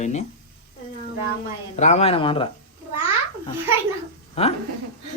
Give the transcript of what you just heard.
రామాయణం. రామాయణం అనరా? ఆ?